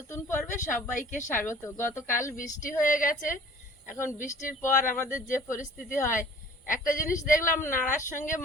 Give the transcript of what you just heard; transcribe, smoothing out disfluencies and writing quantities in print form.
নতুন পর্বে সবাইকে স্বাগত। গতকাল বৃষ্টি হয়ে গেছে, এখন বৃষ্টির পর আমাদের যে পরিস্থিতি হয়, একটা জিনিস দেখলাম নাড়ার সঙ্গে।